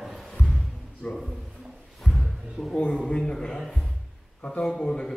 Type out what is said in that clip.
ほら、こう上にだから、片方だけ。